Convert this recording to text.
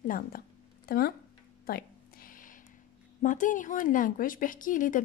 لامدا، تمام؟ طيب، معطيني هون language، بيحكي لي.